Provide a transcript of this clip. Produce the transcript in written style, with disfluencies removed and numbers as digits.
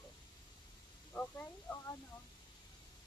Okay o ano?